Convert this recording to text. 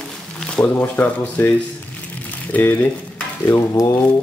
Depois eu mostrar pra vocês ele. Eu vou.